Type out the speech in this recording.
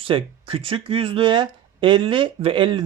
Küçük yüzlüğe, 50 ve 50.